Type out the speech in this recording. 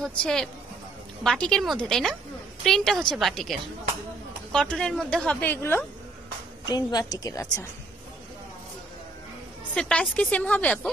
হচ্ছে বাটিকের মধ্যে, তাই না? প্রিন্টটা হচ্ছে বাটিকের, কটনের মধ্যে হবে এগুলো, প্রিন্ট বাটিকের। আচ্ছা, সে প্রাইস কি সেম হবে আপু?